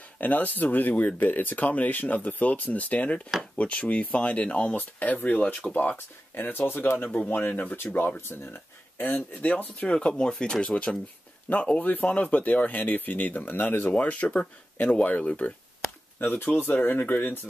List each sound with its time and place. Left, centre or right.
0.2 s speech: left
4.9 s speech: left
5.9 s speech: left
8.9 s speech: left
9.4 s speech: left
9.8 s speech: centre
11.5 s speech: left
16.2 s speech: left